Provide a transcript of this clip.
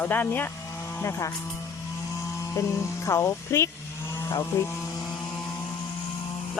ด้านเนี้ย นะคะ เป็นเขาพริก เขาพริก